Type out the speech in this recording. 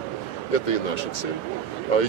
Это и наша цель.